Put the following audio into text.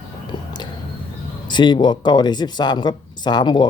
4 บวก 9 ได้ 13 ครับ 3 บวก